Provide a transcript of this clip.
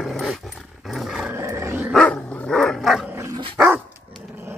(no speech)